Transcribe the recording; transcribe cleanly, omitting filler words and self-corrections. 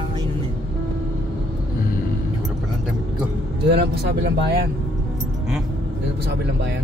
Tsura pa ng damit ko. Doon na lang po sa kabilang bayan. Hmm? Doon na po sa kabilang bayan.